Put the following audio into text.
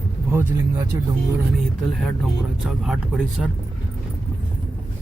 भोजलिंगाचे डोंगर आणि इथल ह्या डोंगराचा घाट परिसर.